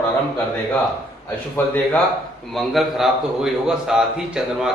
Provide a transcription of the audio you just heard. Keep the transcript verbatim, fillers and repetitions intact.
प्रारंभ कर देगा, अशुभ फल देगा। तो मंगल खराब तो हो ही होगा, साथ ही चंद्रमा।